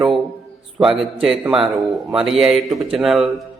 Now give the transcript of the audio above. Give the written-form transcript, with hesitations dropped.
સ્વાગત છે તમારું મારી આ યુટ્યુબ ચેનલ.